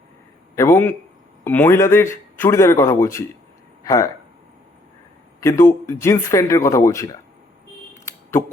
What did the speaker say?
এবং মহিলাদের চুড়িদারের কথা বলছি, হ্যাঁ, কিন্তু জিন্স প্যান্টের কথা বলছি না। তো।